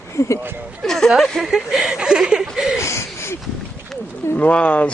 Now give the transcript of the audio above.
Ну, а.